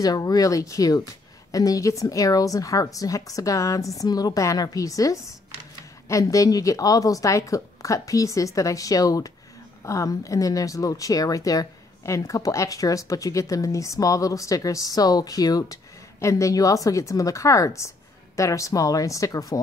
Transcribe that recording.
These are really cute. And then you get some arrows and hearts and hexagons and some little banner pieces. And then you get all those die cut pieces that I showed. And then there's a little chair right there and a couple extras, but you get them in these small little stickers. So cute. And then you also get some of the cards that are smaller in sticker form.